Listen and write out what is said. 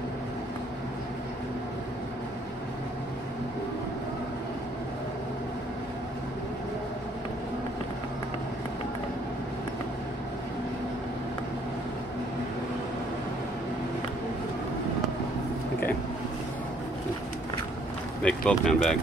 Okay. Make a 12-pound bag.